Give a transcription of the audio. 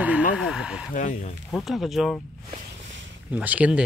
이만큼 갖고 태양이. 그렇다, 그죠? 맛있겠는데.